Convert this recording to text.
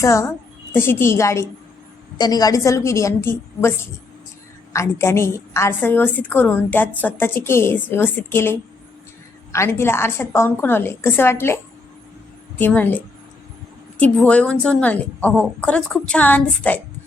तशी ती गाडी, त्याने गाडी चालू केली आणि ती बसली आणि त्याने आरसा व्यवस्थित करून त्यात स्वतःचे केस व्यवस्थित केले आणि तिला आरशात पाहून खुणावले, "कसे वाटले?" ती म्हणले, ती भुवई उंचवून म्हणाले, "अहो, खरंच खूप छान दिसत आहेत."